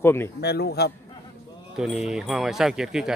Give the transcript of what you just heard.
คมนี่ แม่ลูกครับ ตัวนี้ห้องไว้เศร้าเกียรติคือกัน